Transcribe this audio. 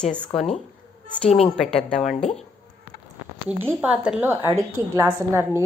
చేసుకొని స్టీమింగ్ పెట్టేద్దామండి. ఇడ్లీ పాత్రలో అడుక్కి గ్లాసున్నర.